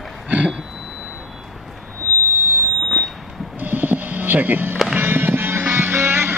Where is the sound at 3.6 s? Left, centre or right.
Right.